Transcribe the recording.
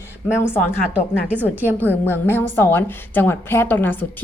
แม่ฮ่องสอนค่ะตกหนักที่สุดที่อำเภอเมืองแม่ฮ่องสอน จังหวัดแพร่ตกหนักสุด